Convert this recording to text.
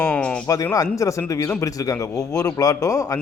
பார்த்தீங்கன்னா 5.5 சென்ட் வீதம் பிரிச்சிருக்காங்க. ஒவ்வொரு பிளாட்டும்.